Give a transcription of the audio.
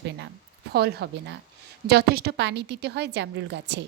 না, ফল হবে না। যথেষ্ট পানি দিতে হয় জামরুল গাছে।